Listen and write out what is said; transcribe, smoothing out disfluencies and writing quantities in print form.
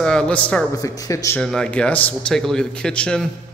Let's start with the kitchen, I guess. We'll take a look at the kitchen.